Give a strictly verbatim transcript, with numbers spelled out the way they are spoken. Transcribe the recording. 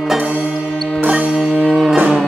(no speech)